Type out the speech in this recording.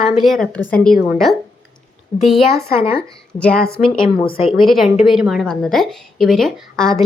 ഫാമിലിയെ റെപ്രസെന്റ് ചെയ്തുകൊണ്ട് ദിയ സന, Jasmine M Musa ഇവർ രണ്ടുപേരുമാണ് വന്നത്. ഇവർ ആദില.